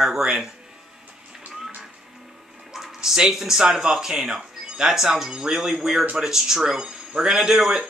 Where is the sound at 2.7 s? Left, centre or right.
Centre.